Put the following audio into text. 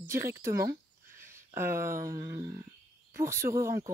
Directement pour se re-rencontrer.